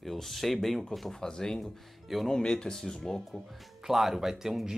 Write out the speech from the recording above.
Eu sei bem o que eu tô fazendo, eu não meto esses loucos. Claro, vai ter um dia.